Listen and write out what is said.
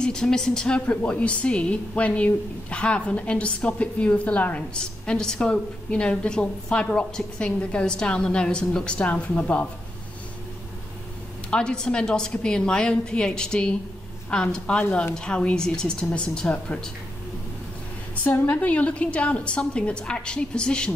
To misinterpret what you see when you have an endoscopic view of the larynx. Endoscope, you know, little fiber optic thing that goes down the nose and looks down from above. I did some endoscopy in my own PhD, and I learned how easy it is to misinterpret. So remember, you're looking down at something that's actually positioned.